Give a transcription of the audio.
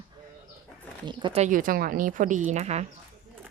นี่ก็จะอยู่จังหวะนี้พอดีนะคะ